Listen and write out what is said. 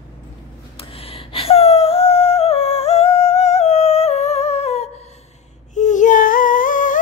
Yeah.